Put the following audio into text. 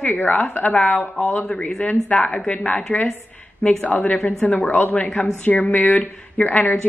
Your ear off about all of the reasons that a good mattress makes all the difference in the world when it comes to your mood, your energy.